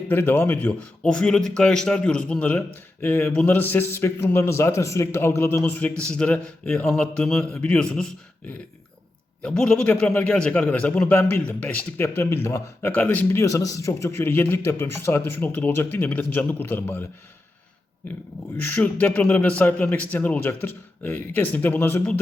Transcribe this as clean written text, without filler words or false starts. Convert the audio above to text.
Devam ediyor. Ofiyolitik kayaçlar diyoruz bunları. Bunların ses spektrumlarını zaten sürekli algıladığımı, sürekli sizlere anlattığımı biliyorsunuz. Ya burada bu depremler gelecek arkadaşlar. Bunu ben bildim. 5'lik deprem bildim. Ha. Ya kardeşim biliyorsanız çok çok şöyle 7'lik deprem şu saatte şu noktada olacak deyin de milletin canını kurtarın bari. Şu depremlere bile sahiplenmek isteyenler olacaktır. Kesinlikle bundan sonra bu.